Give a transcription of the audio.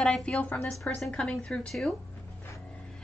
I feel from this person coming through too.